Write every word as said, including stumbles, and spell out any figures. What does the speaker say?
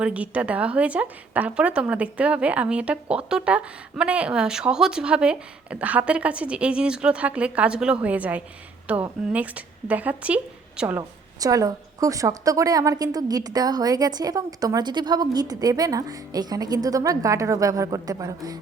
গিটটা দেওয়া হয়ে যাক, তারপরে তোমরা দেখতে পাবে আমি এটা কতটা মানে সহজভাবে হাতের কাছে যে এই জিনিসগুলো থাকলে কাজগুলো হয়ে যায়। তো নেক্সট দেখাচ্ছি, চলো চলো। খুব শক্ত করে আমার কিন্তু গিট দেওয়া হয়ে গেছে। এবং তোমরা যদি ভাবো গিট দেবে না, এখানে কিন্তু তোমরা গার্ডারও ব্যবহার করতে পারো।